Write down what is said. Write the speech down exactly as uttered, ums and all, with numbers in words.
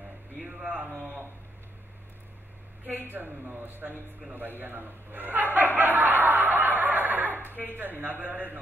理由はあのケイちゃんの下につくのが嫌なのと、ケイちゃんに殴られるの。